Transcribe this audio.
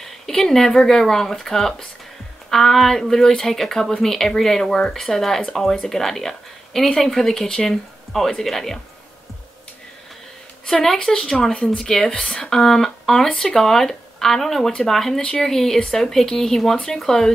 You can never go wrong with cups. I literally take a cup with me every day to work, so that is always a good idea. Anything for the kitchen, always a good idea. So next is Jonathan's gifts. Honest to God, I don't know what to buy him this year. He is so picky. He wants new clothes.